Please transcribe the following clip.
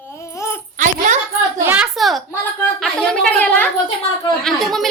ऐकलं? यांना कळतं. हे असं. मला कळत नाही. हे आता मम्मीकडे गेला? बोलते, मला कळत नाही. आणि तो मम्मी.